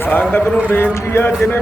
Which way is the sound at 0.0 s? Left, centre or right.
Left.